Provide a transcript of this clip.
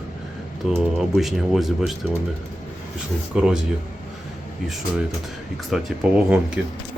То обичні гвозді, бачите, вони пішли в корозію. І що этот, і, кстати, по вагонке.